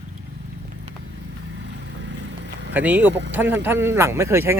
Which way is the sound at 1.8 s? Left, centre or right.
Right.